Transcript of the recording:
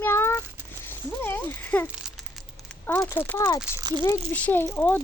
Ya. Bu ne? Aa, topaç gibi bir şey. O.